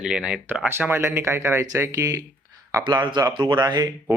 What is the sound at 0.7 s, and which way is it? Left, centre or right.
Speech, right.